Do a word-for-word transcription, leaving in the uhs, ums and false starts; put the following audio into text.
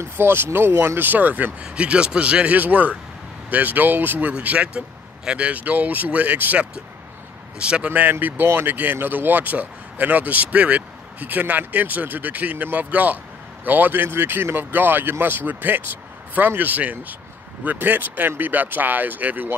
Force no one to serve him. He just present his word. There's those who will reject him, and there's those who will accept him. Except a man be born again of the water and of the Spirit, he cannot enter into the kingdom of God. In order to enter the kingdom of God, you must repent from your sins, repent and be baptized, everyone.